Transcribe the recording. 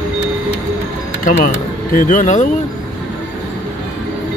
Come on. Can you do another one?